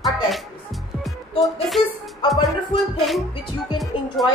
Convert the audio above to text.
a test piece. तो this is a wonderful thing which you can enjoy.